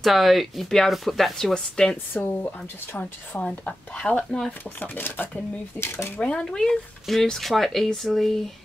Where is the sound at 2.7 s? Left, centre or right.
Left.